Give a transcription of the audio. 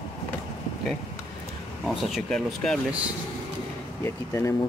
Okay. Vamos a checar los cables y aquí tenemos.